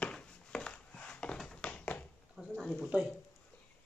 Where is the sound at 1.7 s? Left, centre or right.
Left.